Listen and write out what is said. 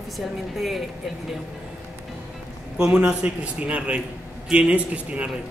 Oficialmente el video. ¿Cómo nace Cristina Rey? ¿Quién es Cristina Rey?